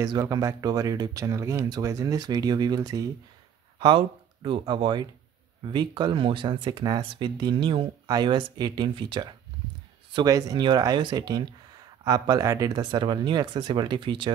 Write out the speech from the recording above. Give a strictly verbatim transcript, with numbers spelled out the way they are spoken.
Guys, welcome back to our YouTube channel again. So guys, in this video we will see how to avoid vehicle motion sickness with the new i O S eighteen feature. So guys, in your i O S eighteen, Apple added the several new accessibility features.